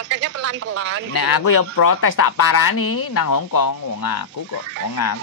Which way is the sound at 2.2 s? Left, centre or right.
Left.